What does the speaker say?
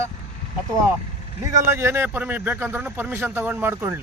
ಅಥವಾ ಲೀಗಲಾಗಿ ಏನೇ ಬೇಕಂದ್ರೂ ಪರ್ಮಿಷನ್ ತಗೊಂಡು ಮಾಡ್ಕೊಳ್ಳಿ.